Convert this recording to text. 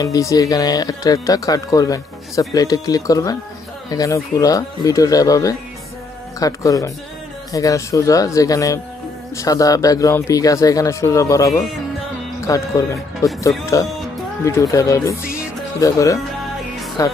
দিছি, এখানে একটা একটা কাট করবেন, সাপ্লাইতে ক্লিক করবেন, এখানে পুরো ভিডিওটা এভাবে কাট করবেন। এখানে সোজা যেখানে সাদা ব্যাকগ্রাউন্ড পিক আছে এখানে সোজা বরাবর কাট করবেন, প্রত্যেকটা ভিডিওটা এভাবে সোজা করে কাট।